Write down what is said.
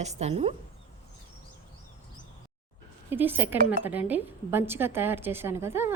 చేస్తాను. ఇది second method అండి. బంచ్గా తయారు చేశాను కదా,